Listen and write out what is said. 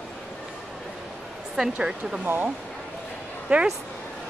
Center to the mall. There's